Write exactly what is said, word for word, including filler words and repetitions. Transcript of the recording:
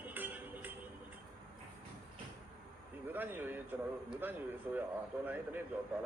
ဒီအမျိုးသားညီညွတ်ရေးကျွန်တော်တို့အမျိုးသားညီညွတ်ရေးအစိုးရဟာတော်လှန်ရေးတစ်နှစ်ကျော်ကာလ။